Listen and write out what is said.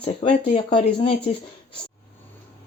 Видите, яка різниця.